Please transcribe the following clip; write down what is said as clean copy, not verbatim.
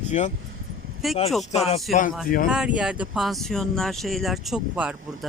Pek çok Karşı taraf pansiyon var. pansiyon. Her yerde pansiyonlar, şeyler çok var burada.